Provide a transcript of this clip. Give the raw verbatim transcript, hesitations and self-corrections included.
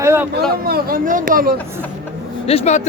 Malım var, kamyon dolu. Hiç mi?